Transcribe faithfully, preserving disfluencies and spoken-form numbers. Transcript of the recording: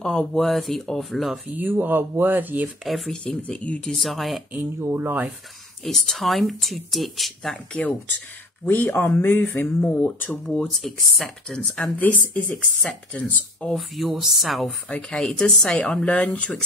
Are worthy of love. You are worthy of everything that you desire in your life. It's time to ditch that guilt. We are moving more towards acceptance, and this is acceptance of yourself, okay? It does say, I'm learning to